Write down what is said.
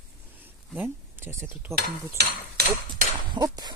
Да? Сейчас я тут как-нибудь... Оп, оп.